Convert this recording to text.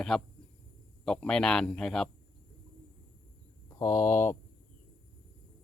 นะครับ ตกไม่นานนะครับ พอ